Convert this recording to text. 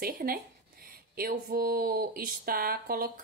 Né? Eu vou estar colocando.